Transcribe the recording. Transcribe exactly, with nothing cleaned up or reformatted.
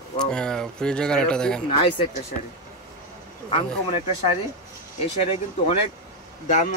হ্যাঁ, ফ্রিজের কালারটা দেখেন, নাইস একটা শাড়ি, আনকমন একটা শাড়ি। এই শাড়ি কিন্তু অনেক দাম।